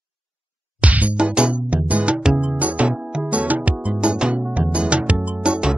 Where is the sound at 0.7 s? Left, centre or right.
Right.